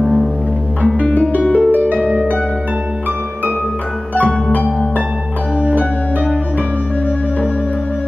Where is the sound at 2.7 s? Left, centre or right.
Right.